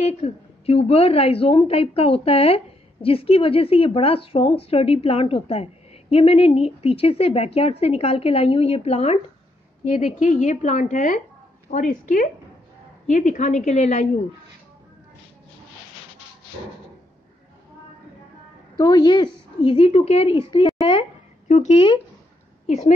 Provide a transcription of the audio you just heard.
एक tuber rhizome type का होता है, जिसकी वजह से ये बड़ा strong sturdy plant होता है। ये मैंने पीछे से बैकयार्ड से निकाल के लाई हूँ ये प्लांट। ये देखिए ये प्लांट है और इसके ये दिखाने के लिए लाई हूँ। तो ये easy to care इसलिए है क्योंकि इसमें।